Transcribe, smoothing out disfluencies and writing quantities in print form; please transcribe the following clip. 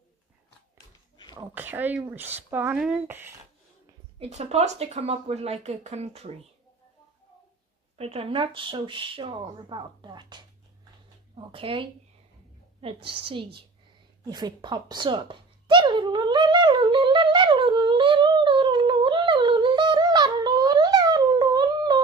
Okay, respond. It's supposed to come up with like a country, but I'm not so sure about that. Okay, let's see if it pops up.